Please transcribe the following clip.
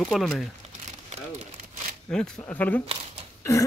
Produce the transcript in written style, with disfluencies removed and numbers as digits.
በቆሎ ነው። አትፈልግም?